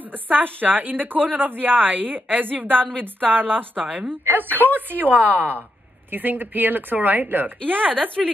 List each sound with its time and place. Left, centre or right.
0.3 s a woman's voice: right
3.8 s a woman's voice: right
4.3 s a woman's voice: right
8.2 s a woman's voice: centre